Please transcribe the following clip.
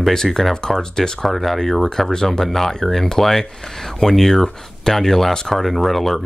Basically, you can have cards discarded out of your recovery zone, but not your in play. When you're down to your last card in Red Alert.